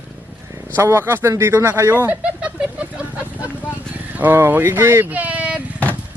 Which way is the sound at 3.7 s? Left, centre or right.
Right.